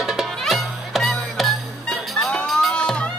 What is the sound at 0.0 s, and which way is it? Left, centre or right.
Music, centre.